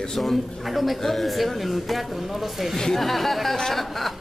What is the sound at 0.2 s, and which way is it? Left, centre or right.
A man's voice, centre.